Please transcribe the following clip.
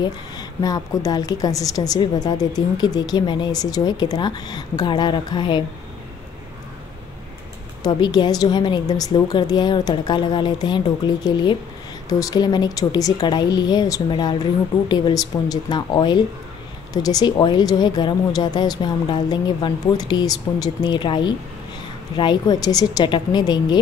मैं आपको दाल की कंसिस्टेंसी भी बता देती हूँ कि देखिए मैंने इसे जो है कितना गाढ़ा रखा है। तो अभी गैस जो है मैंने एकदम स्लो कर दिया है और तड़का लगा लेते हैं ढोकले के लिए। तो उसके लिए मैंने एक छोटी सी कढ़ाई ली है, उसमें मैं डाल रही हूँ 2 टेबल स्पून जितना ऑयल। तो जैसे ही ऑयल जो है गर्म हो जाता है उसमें हम डाल देंगे 1/4 टी स्पून जितनी राई। राई को अच्छे से चटकने देंगे।